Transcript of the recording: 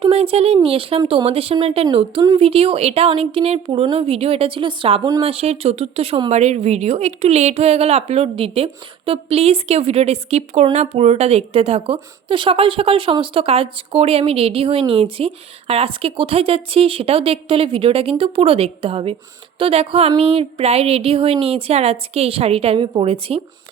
To my channel নিয়ে আসলাম তোমাদের সামনে একটা নতুন ভিডিও। এটা অনেক দিনের পুরনো ভিডিও, এটা ছিল শ্রাবণ মাসের চতুর্থ সোমবারের ভিডিও। একটু লেট হয়ে গেল আপলোড দিতে, তো প্লিজ কেউ ভিডিওটা স্কিপ করো না, পুরোটা দেখতে থাকো। তো সকাল সকাল সমস্ত কাজ করে আমি রেডি হয়ে নিয়েছি, আর আজকে কোথায় যাচ্ছি সেটাও দেখতে হলে ভিডিওটা কিন্তু পুরো দেখতে হবে। তো দেখো আমি প্রায় রেডি হয়ে নিয়েছি, আর আজকে এই শাড়িটা আমি পরেছি।